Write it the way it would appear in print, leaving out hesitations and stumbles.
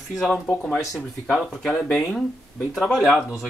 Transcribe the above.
Fiz ela um pouco mais simplificada porque ela é bem, bem trabalhada, nos